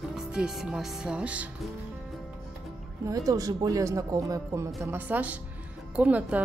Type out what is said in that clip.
Здесь массаж. Но это уже более знакомая комната. Массаж. Комната.